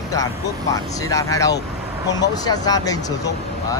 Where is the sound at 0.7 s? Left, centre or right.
Centre.